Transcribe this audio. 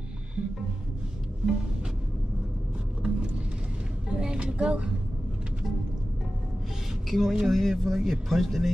You ready to go? Keep on your head for like get punched in the